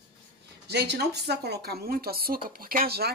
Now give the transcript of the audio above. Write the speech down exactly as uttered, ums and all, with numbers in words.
Gente, não precisa colocar muito açúcar, porque a jaca